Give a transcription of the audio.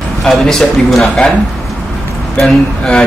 Alat ini siap digunakan dan.